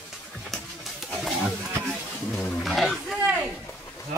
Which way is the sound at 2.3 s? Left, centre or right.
Centre.